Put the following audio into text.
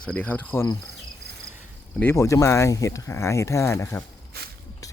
สวัสดีครับทุกคน วันนี้ผมจะมาหาเห็ดห้านะครับ